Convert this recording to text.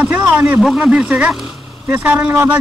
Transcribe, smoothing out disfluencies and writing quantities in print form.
थियो अनि बोक्न बिर्सेँ क्या, त्यस कारणले गर्दा।